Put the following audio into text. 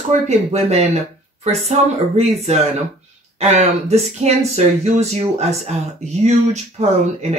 Scorpion women, for some reason, this Cancer use you as a huge pawn in.